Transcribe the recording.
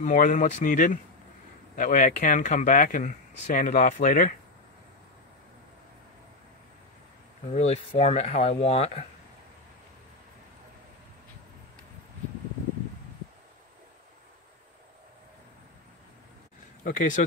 More than what's needed. That way I can come back and sand it off later. And really form it how I want. Okay, so